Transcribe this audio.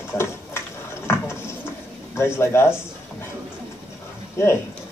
Guys like us? Yeah.